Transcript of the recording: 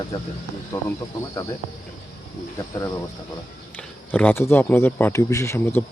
যাতে তদন্তক্রমে তাদের গ্রেপ্তারের ব্যবস্থা করা। রাতে তো আপনাদের পার্টি অফিসের সামনে তো।